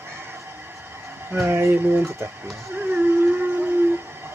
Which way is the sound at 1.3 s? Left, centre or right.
Right.